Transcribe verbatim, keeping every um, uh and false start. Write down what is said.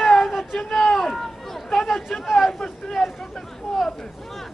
Начинай! Да начинай быстрее, что ты смотришь!